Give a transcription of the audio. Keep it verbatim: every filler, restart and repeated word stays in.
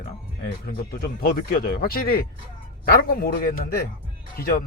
되나? 예, 그런 것도 좀 더 느껴져요. 확실히 다른 건 모르겠는데 기존.